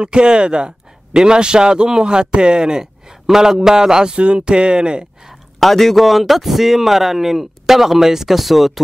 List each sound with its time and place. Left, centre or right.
0.0 s a man's voice: right
5.6 s speech: centre